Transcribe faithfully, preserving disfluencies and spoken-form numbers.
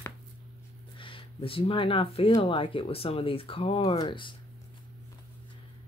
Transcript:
But you might not feel like it with some of these cards.